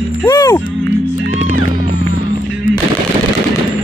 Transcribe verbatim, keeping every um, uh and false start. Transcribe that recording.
Woo!